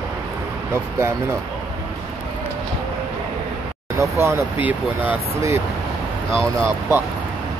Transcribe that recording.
Enough time, you know. Enough of the people not sleep and on our back.